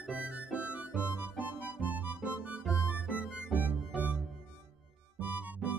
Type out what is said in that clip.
(no speech)